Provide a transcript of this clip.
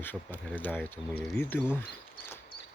Що переглядаєте моє відео.